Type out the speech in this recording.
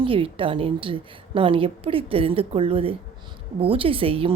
விட்டான் என்று நான் எப்படி தெரிந்து கொள்வது? பூஜை செய்யும்.